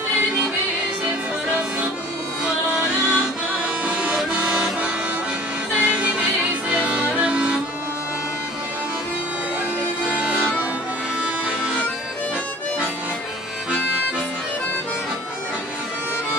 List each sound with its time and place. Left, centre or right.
2.4 s music: centre
3.8 s vehicle: centre
4.2 s accordion: centre
5.8 s music: centre
10.0 s music: centre